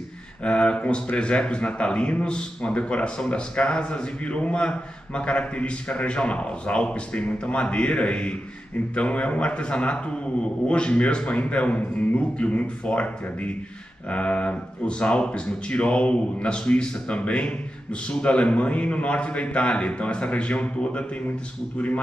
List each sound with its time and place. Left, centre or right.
0.4 s a man's voice: left